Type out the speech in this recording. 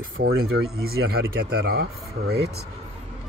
Forward and very easy on how to get that off, all right?